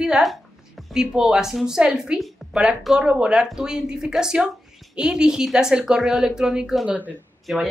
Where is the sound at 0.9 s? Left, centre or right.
Centre.